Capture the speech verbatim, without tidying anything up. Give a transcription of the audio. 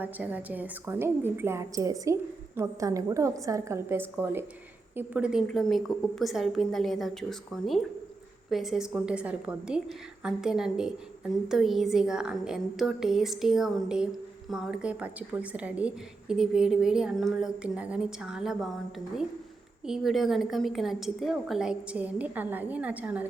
పచ్చగా చేసుకొని దీంట్లో యాడ్ చేసి మొత్తాన్ని కూడా ఒకసారి కలిపేసుకోవాలి. ఇప్పుడు దీంట్లో మీకు ఉప్పు సరిపోయిందా లేదా చూసుకొని వేసేసుకుంటే సరిపోద్ది. అంతేనండి, ఎంతో ఈజీగా అండ్ ఎంతో టేస్టీగా ఉండే మామిడికాయ పచ్చి పులుసు రెడీ. ఇది వేడి వేడి అన్నంలో తిన్నా కానీ చాలా బాగుంటుంది. ఈ వీడియో కనుక మీకు నచ్చితే ఒక లైక్ చేయండి. అలాగే నా ఛానల్.